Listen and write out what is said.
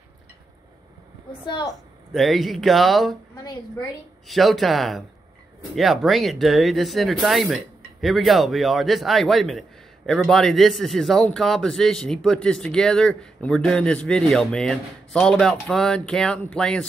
What's up? There you go. My name is Brady. Showtime. Yeah, bring it, dude. This is entertainment. Here we go, VR. This, hey, wait a minute. Everybody, this is his own composition. He put this together, and we're doing this video, man. It's all about fun, counting, playing.